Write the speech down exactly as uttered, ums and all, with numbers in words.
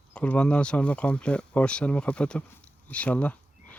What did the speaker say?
Kurbandan sonra da komple borçlarımı kapatıp inşallah.